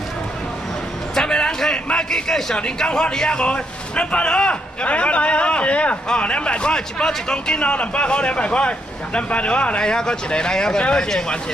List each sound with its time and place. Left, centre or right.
1.1 s a man's voice: centre